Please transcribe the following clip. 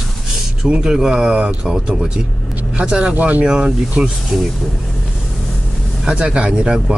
좋은 결과가 어떤 거지? 하자라고 하면 리콜 수준이고, 하자가 아니라고.